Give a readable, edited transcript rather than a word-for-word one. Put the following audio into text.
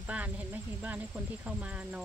บ้านเห็นไหมมีบ้านให้คนที่เข้ามานอน